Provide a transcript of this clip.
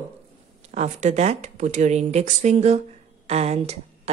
After that, put your index finger and